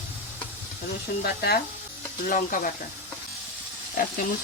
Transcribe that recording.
রসুন বাটা, লঙ্কা বাটা, 1 চামচ।